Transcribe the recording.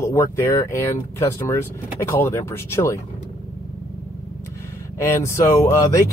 That worked there and customers, they called it Empress Chili. And so they